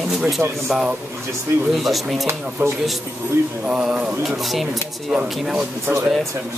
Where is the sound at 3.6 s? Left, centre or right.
Centre.